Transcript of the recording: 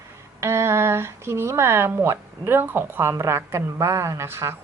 ทีนี้มาหมวดเรื่องของความรักกันบ้างนะคะ